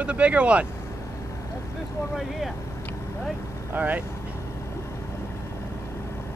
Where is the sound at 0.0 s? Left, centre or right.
Right.